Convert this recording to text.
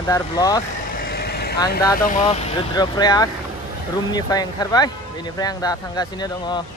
दार ब्लग। आं दा दङ रुद्रप्रयाग रुमनिफ्राय ओंखारबाय, बेनिफ्राय आं दा थांगासिनो दङ।